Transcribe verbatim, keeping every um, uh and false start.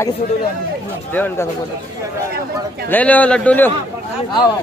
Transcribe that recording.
ले उनका सब ले लो लड्डू लो।